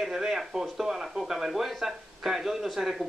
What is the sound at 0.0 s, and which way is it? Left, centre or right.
Speech, centre.